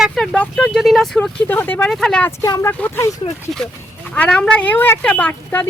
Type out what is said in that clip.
একটা ডক্টর যদি না সুরক্ষিত হতে পারে, তাহলে আজকে আমরা কোথায় সুরক্ষিত? আর আমরা এও একটা বার্তা।